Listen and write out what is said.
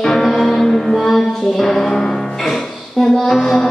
Gun in my chair.